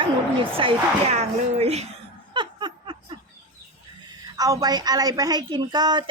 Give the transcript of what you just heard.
หงุดหงิดใส่ทุกอย่างเลย เอาไปอะไรไปให้กินก็